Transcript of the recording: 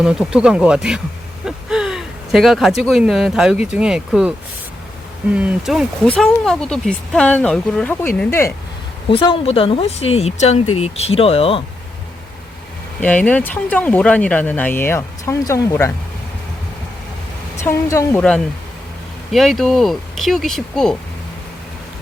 저는 독특한 것 같아요. 제가 가지고 있는 다육이 중에 좀 고사홍하고도 비슷한 얼굴을 하고 있는데 고사홍보다는 훨씬 입장들이 길어요. 이 아이는 청정모란이라는 아이예요. 청정모란. 청정모란. 이 아이도 키우기 쉽고.